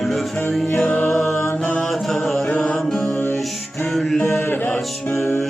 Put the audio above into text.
Zülüfün yana taramış, güller açmış.